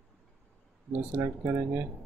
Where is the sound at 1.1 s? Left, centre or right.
Right.